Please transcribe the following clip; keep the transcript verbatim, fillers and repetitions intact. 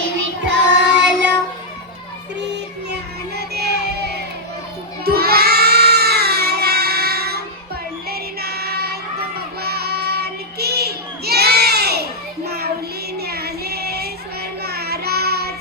विठ्ठल. श्री ज्ञानदेव तुकाराम. पंढरीनाथ भगवान की जय. माऊली ज्ञानेश्वर महाराज.